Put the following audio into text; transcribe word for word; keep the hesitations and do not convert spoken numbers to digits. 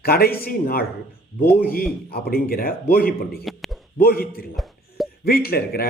கடைசி நாள் போகி அப்படிங்கிற போகி பண்டிகை, போகி திருநாள். வீட்டில் இருக்கிற